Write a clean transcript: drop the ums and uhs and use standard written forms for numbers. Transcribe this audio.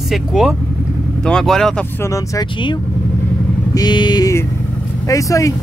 Secou. Então agora ela tá funcionando certinho. E é isso aí.